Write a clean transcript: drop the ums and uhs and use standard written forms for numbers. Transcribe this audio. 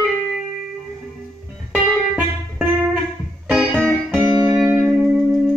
(no speech)